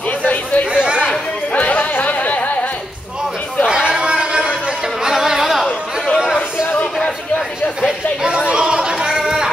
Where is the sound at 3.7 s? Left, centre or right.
Right.